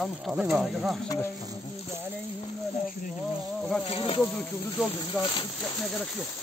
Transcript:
Alayım abi. Orhan çukuru doldurun, çukuru doldurun. Daha çukur yapmaya gerek yok.